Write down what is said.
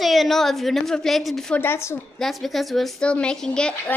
So you know, if you've never played it before, that's because we're still making it.